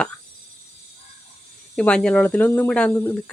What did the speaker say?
ഈ മഞ്ഞൾ വെള്ളത്തിലൊന്നും ഇടാൻ.